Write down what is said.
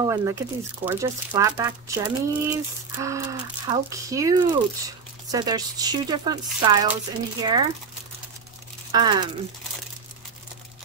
Oh, and look at these gorgeous flat back gemmies. How cute. So there's two different styles in here.